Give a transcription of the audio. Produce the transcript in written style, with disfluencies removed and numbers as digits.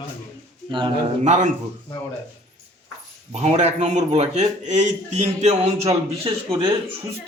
নারায়ণপুর, ভাঙড়া 1 নম্বর ব্লকের এই তিনটে অঞ্চল বিশেষ করে সুস্থ।